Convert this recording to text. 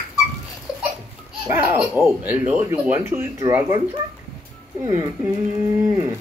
Wow. Oh, hello. You want to eat dragon fruit?